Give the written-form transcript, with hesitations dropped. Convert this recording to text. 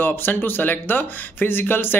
Option to select the physical.